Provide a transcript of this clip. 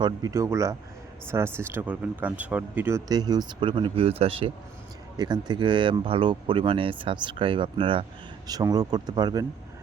Short ভিডিওগুলো ছাড়ার চেষ্টা করবেন, কারণ শর্ট ভিডিওতে হিউজ পরিমাণে ভিউজ আসে। এখান থেকে ভালো পরিমাণে সাবস্ক্রাইব আপনারা সংগ্রহ করতে পারবেন।